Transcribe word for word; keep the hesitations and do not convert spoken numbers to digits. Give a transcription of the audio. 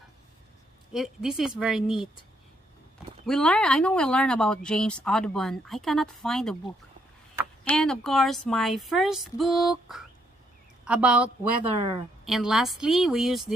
It, this is very neat. We learn, I know we learn about James Audubon. I cannot find the book. And of course, my first book about weather. And lastly, we use